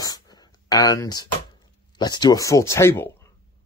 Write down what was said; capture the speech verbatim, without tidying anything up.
And let's do a full table.